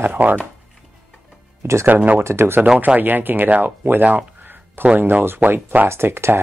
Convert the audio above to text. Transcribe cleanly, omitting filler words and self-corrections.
That hard. You just got to know what to do. So don't try yanking it out without pulling those white plastic tags.